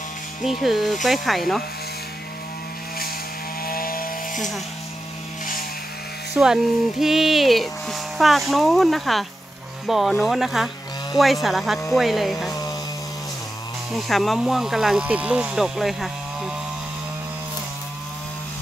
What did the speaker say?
นี่คือกล้วยไข่เนาะ นะคะ ส่วนที่ ฟากโน้นนะคะ บ่อโน้นนะคะ กล้วยสารพัดกล้วยเลยค่ะ นี่ค่ะมะม่วงกำลังติดลูกดกเลยค่ะ